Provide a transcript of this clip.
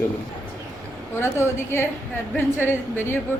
ওরা তো ওদিকে অ্যাডভেঞ্চারে বেরিয়ে পড়ছে।